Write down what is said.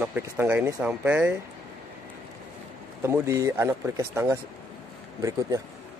Anak Prekes tangga ini sampai ketemu di anak Prekes tangga berikutnya.